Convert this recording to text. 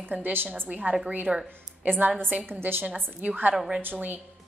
Condition as we had agreed, or is not in the same condition as you had originally.